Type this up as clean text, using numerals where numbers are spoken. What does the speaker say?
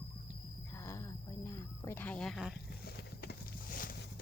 ค่ะกล้วยนาคกล้วยไทยอะค่ะ